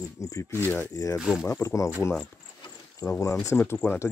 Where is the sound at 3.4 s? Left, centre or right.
Left.